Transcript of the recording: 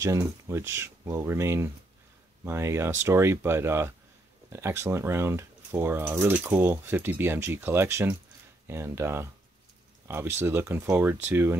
Which will remain my story, but an excellent round for a really cool 50 BMG collection, and obviously looking forward to